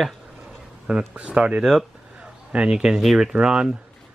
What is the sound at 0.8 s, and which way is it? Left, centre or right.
Speech, right.